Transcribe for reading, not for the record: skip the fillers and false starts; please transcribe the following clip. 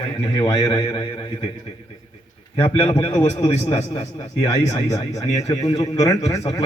आणि हे वायर आहे इथे. हे आपल्याला फक्त वस्तू दिसतात, ही आई समजा आणि याच्यातून जो करंट सप्लाय.